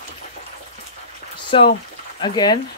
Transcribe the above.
So, again,